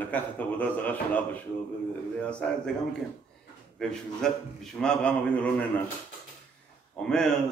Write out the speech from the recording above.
לקח את העבודה זרה של אבא שלו ועשה את זה גם כן. ובשביל מה אברהם אבינו לא נענש? אומר.